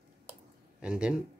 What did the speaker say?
And then